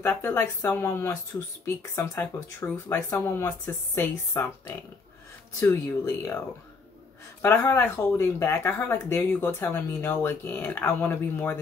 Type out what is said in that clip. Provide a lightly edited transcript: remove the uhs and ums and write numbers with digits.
I feel like someone wants to speak some type of truth. Like someone wants to say something to you, Leo. But I heard like holding back. I heard like, there you go telling me no again. I want to be more than